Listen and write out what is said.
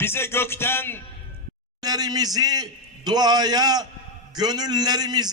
Bize gökten ellerimizi duaya, gönüllerimizi.